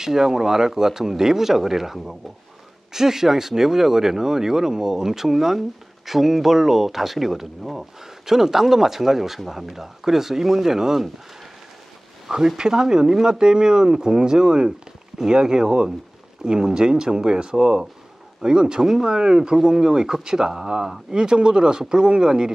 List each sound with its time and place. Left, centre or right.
0.0 s speech: centre
12.3 s speech: centre